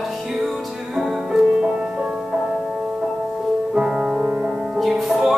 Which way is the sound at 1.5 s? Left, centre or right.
Centre.